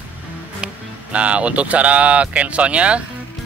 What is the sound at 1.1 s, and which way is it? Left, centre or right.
Speech, right.